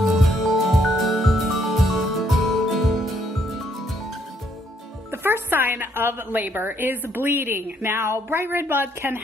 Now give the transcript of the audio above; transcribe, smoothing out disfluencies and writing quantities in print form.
The first sign of labor is bleeding. Now, bright red blood can